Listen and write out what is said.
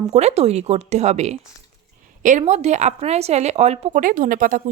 করে তৈরি করতে হবে। এর মধ্যে আপনারা চাইলে অল্প করে ধনেপাতা।